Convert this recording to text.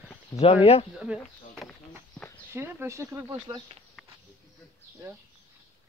Camiye? Camiye. Şimdi beşe kırık başlar. Ya.